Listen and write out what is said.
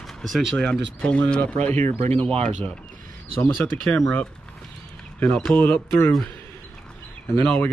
Essentially, I'm just pulling it up right here, bringing the wires up. So I'm gonna set the camera up and I'll pull it up through, and then all we